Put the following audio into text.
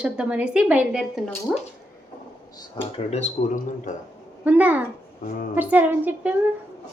వద్దామనేసి బయలుదేరుతున్నాము. Saturday school ఉందంట. ఉందా? మరి సెలవు అని చెప్పావు.